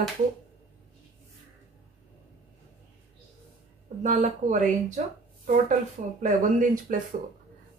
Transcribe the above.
14.5 inch total, 1 inch plus.